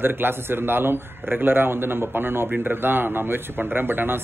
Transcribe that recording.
Other classes இருந்தாலும் ரெகுலராக வந்து நம்ம பண்ணணும் அப்படின்றது தான் நான் முயற்சி பண்ணுறேன். பட் ஆனால்